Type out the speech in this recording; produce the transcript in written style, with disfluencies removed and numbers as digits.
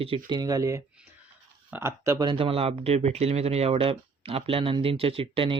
चिठ्ठी निघाली आहे. आत्तापर्यंत मला अपडेट भेटलेली मित्रांनो, एवढ्या आपल्या नंदींच्या चिठ्ठ्या.